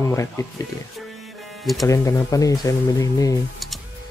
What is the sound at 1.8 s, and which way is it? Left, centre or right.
Speech, left.